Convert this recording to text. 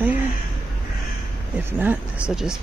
There. If not, this will just